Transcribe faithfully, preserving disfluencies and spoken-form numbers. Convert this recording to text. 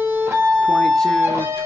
twenty-two,